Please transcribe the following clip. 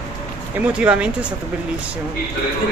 Emotivamente è stato bellissimo.